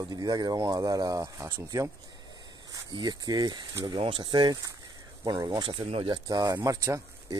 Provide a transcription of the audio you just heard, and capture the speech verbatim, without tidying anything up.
Utilidad que le vamos a dar a, a Asunción, y es que lo que vamos a hacer, bueno, lo que vamos a hacer no, ya está en marcha.